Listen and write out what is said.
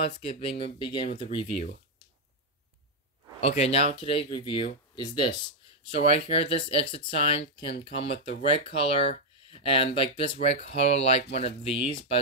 Let's begin with the review. Okay, now today's review is this. So right here, this exit sign can come with the red color and like this red color like one of these, but